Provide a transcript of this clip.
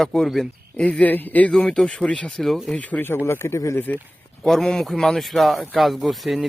করবেন। এই যে এই জমিতেও সরিষা ছিল, এই সরিষাগুলো কেটে ফেলেছে। কর্মমুখী মানুষরা কাজ করছে।